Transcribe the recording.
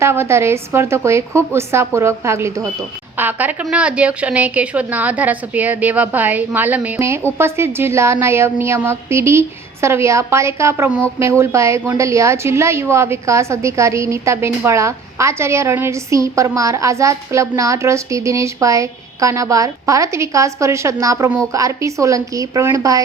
વધારે સ્પર્ધકોએ ખૂબ ઉત્સાહપૂર્વક ભાગ લીધો હતો. આ કાર્યક્રમના અધ્યક્ષ અને કેશોદના ધારાસભ્ય દેવાભાઈ માલમે ઉપસ્થિત જિલ્લા નાયબ નિયામક પીડી સરવૈયા, પાલિકા પ્રમુખ મેહુલભાઈ ગોંડલિયા, જિલ્લા યુવા વિકાસ અધિકારી નીતાબેન વાળા, આચાર્ય રણવીરસિંહ પરમાર, આઝાદ ક્લબના ટ્રસ્ટી દિનેશભાઈ કાનાબાર, ભારત વિકાસ પરિષદના પ્રમુખ આરપી સોલંકી, પ્રવીણભાઈ.